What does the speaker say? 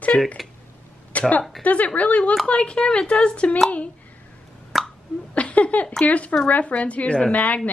Tick tock. Does it really look like him? It does to me. Here's for reference, here's the magnet.